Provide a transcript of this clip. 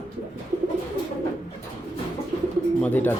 মাদিটা।